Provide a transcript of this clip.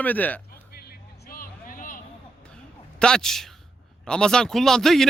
Taç. Ramazan kullandı yine.